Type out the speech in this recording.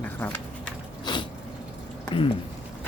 นะครับ